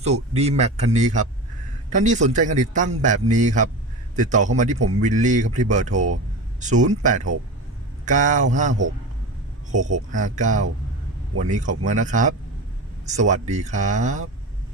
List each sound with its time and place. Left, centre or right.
0.0 s speech: centre